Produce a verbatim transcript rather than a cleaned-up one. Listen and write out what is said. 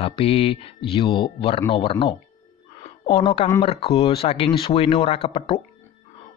Sebabe ya werna-werna. Ana kang merga saking suwene ora kepethuk.